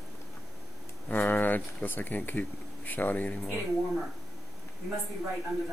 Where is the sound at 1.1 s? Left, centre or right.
Left.